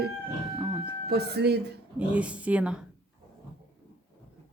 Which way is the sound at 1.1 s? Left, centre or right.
Right.